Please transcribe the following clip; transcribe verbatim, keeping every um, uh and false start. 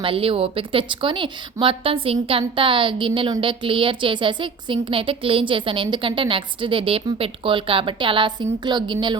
మళ్ళీ ఓపిక తెచ్చుకొని మొత్తం సింక్ అంతా గిన్నెలు ఉండే క్లియర్ చేసేసి సింక్ని అయితే క్లీన్ చేశాను. ఎందుకంటే నెక్స్ట్ డే దీపం పెట్టుకోవాలి కాబట్టి అలా సింక్లో గిన్నెలు.